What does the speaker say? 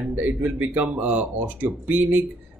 And it will become osteopenic.